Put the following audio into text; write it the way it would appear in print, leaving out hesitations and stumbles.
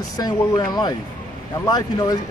The same way we're in life. In life, you know,